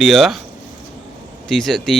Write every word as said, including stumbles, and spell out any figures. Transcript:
తీసే.